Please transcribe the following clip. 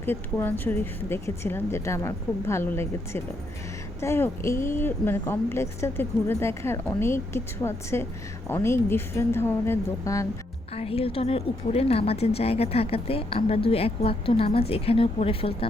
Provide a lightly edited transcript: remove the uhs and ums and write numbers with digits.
কোরআন শরীফ দেখেছিলাম, যেটা আমার খুব ভালো লেগেছিল। যাই হোক, এই মানে কমপ্লেক্সটাতে ঘুরে দেখার অনেক কিছু আছে, অনেক ডিফারেন্ট ধরনের দোকান। আর হিলটনের উপরে নামাজের জায়গা থাকাতে আমরা দুই এক ওয়াক্ত নামাজ এখানেও পড়ে ফেলতাম।